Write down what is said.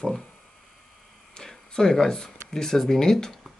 So yeah guys, this has been it.